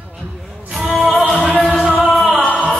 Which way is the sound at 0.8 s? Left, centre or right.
Centre.